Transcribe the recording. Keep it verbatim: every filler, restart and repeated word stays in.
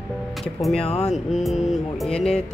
이렇게 보면 음, 뭐 얘네들.